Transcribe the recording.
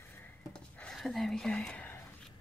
But there we go.